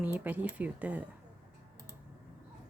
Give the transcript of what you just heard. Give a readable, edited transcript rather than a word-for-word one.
นี้ไปที่ฟิลเตอร์